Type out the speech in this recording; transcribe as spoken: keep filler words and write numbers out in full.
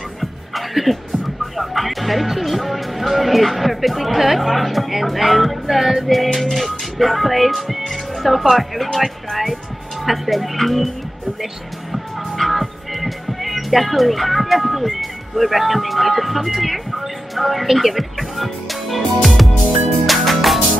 Fettuccine is perfectly cooked and I love it. This place, so far, everything I've tried has been delicious. Definitely, definitely would recommend you to come here and give it a try.